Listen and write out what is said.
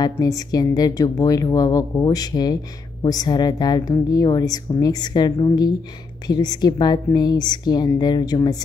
बाद में इसके अंदर जो बॉईल हुआ हुआ गोश्त है वो सारा डाल दूँगी और इसको मिक्स कर लूँगी। फिर उसके बाद मैं इसके अंदर जो।